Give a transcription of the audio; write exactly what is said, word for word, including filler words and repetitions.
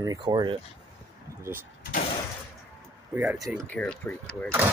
Record it. Just we got it taken care of pretty quick.